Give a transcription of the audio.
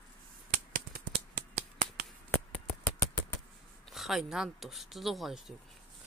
はい、なんと出動波ですよ。